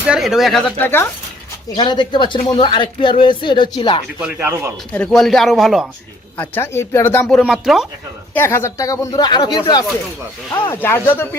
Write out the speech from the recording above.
Pair এটাও 1000 টাকা। এখানে দেখতে পাচ্ছেন বন্ধুরা আরেক পেয়ার রয়েছে, এটাও চিলা। এটি কোয়ালিটি আরো ভালো। এর কোয়ালিটি আরো ভালো। আচ্ছা, এই পেয়ারের দাম পড়ে মাত্র 1000 টাকা বন্ধুরা। আরো কিন্তু আছে, হ্যাঁ, যার যত।